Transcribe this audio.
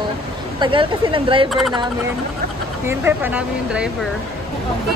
Tagal kasi ng driver namin. Hintay pa namin yung driver.